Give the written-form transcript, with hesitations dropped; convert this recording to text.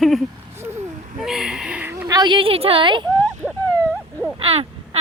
เอายืนเฉยๆอ่ะ